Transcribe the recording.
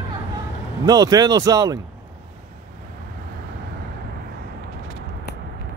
No, ustedes no salen.